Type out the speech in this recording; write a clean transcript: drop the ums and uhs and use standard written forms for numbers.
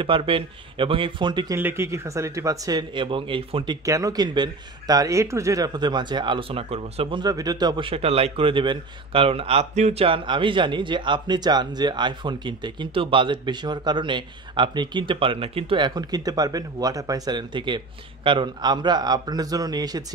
পারবেন এবং এই ফোনটি কিনলে কী কী ফ্যাসিলিটি পাচ্ছেন এবং এই ফোনটি কেন কিনবেন তার A to Z আপনাদের মাঝে আলোচনা করব। সো বন্ধুরা, ভিডিওতে অবশ্যই একটা লাইক করে দেবেন, কারণ আপনিও চান, আমি জানি যে আপনি চান যে আইফোন কিনতে, কিন্তু বাজেট বেশি হওয়ার কারণে আপনি কিনতে পারেন না, কিন্তু এখন কিনতে পারবেন what up চ্যানেল থেকে, কারণ আমরা আপনাদের জন্য নিয়ে এসেছি।